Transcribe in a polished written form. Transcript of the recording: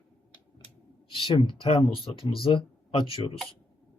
Şimdi termostatımızı açıyoruz.